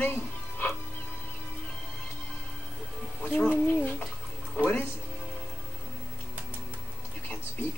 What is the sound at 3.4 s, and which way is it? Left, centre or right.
Speech, left.